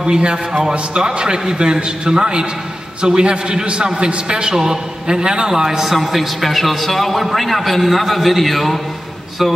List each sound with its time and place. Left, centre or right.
0.0 s a man's voice: right
5.5 s a man's voice: centre
5.9 s a man's voice: centre